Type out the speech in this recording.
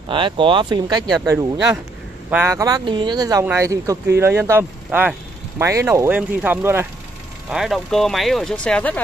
Đấy, có phim cách nhật đầy đủ nhá. Và các bác đi những cái dòng này thì cực kỳ là yên tâm. Đây, máy nổ êm thì thầm luôn này. Đấy, động cơ máy của chiếc xe rất là